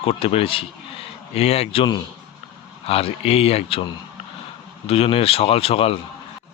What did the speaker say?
করতে পেরেছি। এই একজন আর এই একজন, দুজনের সকাল সকাল।